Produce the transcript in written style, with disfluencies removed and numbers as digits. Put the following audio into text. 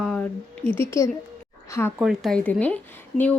ಇದಕ್ಕೆ ಹಾಕ್ಕೊಳ್ತಾ ಇದ್ದೀನಿ. ನೀವು.